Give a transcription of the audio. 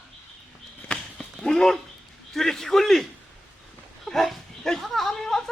মুনমুন, তুই এটা কি করলি? হ্যাঁ, এই। আমি।